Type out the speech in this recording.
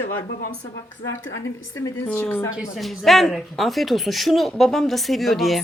Var. Babam sabah kızartır. Annem istemediğiniz için kızartmadı. Kesenize Ben bereket. afiyet olsun. Şunu babam da seviyor diye.